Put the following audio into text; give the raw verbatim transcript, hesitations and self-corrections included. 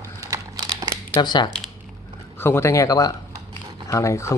Cáp sạc, không có tai nghe các bạn. Hàng này không.